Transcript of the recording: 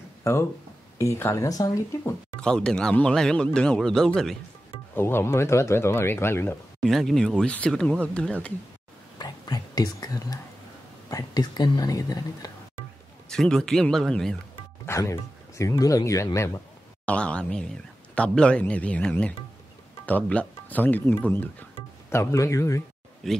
ඔව්. ඒ කාලේ ඉඳන් සංගීත නිපුණ. කවුද අම්මලා එහෙම දැන් ඔය උදව් කරේ? ඔව් අම්මා තමයි තමයි ඒ කාලේ ඉඳන්. මෙයාගේ මේ වොයිස් එකට මොකද්ද වෙලා තියෙන්නේ? ප්‍රැක්ටිස් කරලා ප්‍රැක්ටිස් කරනවානේ ගෙදර නිතරම. සින්දුවක් කියන්න බලන්න මේ. අනේ සින්දු නම් කියන්නේ නෑ බං. ආ මේ තබ්ලා එන්නේ තියෙන්නේ නේ. තබ්ලා සංගීත නිපුණද? තබ්ලා කිව්වේ. ඒ.